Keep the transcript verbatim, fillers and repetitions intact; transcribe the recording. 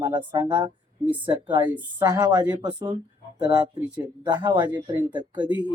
मला सांगा. मी सकाळी सहा वाजेपासून तर रात्रीचे दहा वाजेपर्यंत कधीही.